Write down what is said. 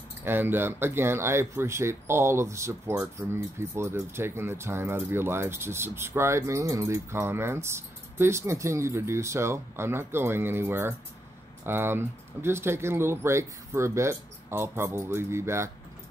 And again, I appreciate all of the support from you people that have taken the time out of your lives to subscribe me and leave comments. Please continue to do so. I'm not going anywhere. I'm just taking a little break for a bit. I'll probably be back.